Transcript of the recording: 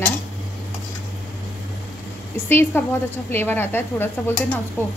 इससे इसका बहुत अच्छा फ्लेवर आता है। थोड़ा सा बोलते हैं ना उसको।